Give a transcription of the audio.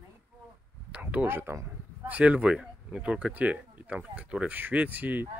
Тоже там все львы, не только те, и там, которые в Швеции.